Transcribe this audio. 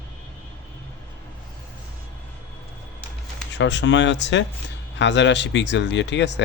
সবসময় হচ্ছে 1080 পিক্সেল দিয়ে, ঠিক আছে?